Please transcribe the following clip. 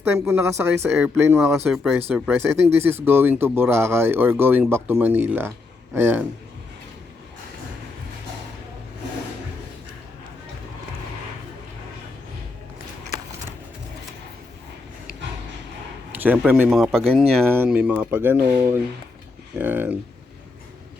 Time ko nakasakay sa airplane, mga ka-surprise, surprise. I think this is going to Boracay or going back to Manila. Ayan. Siyempre may mga paganyan, may mga paganon. Ayan.